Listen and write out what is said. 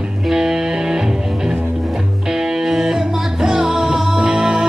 In my car.